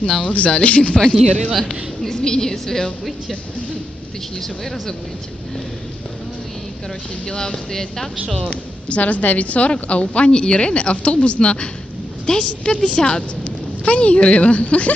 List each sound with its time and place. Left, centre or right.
0.0 s speech: left
0.5 s a woman's voice: left
1.5 s a woman's voice: centre
2.0 s a woman's voice: left
4.4 s a woman's voice: centre
7.2 s speech: left
8.5 s speech: left
10.3 s a woman's voice: left
13.4 s speech: left